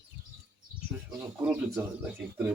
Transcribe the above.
Щось воно крутиться не так, як треба.